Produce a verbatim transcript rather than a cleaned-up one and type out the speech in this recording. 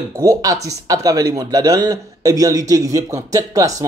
Gwo atis atravè lemond ladan l, ebyen li te rive pran tèt klasman.